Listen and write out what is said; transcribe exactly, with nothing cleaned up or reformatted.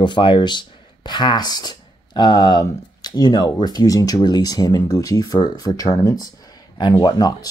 Fire's past, um, you know, refusing to release him and Guti for, for tournaments and whatnot.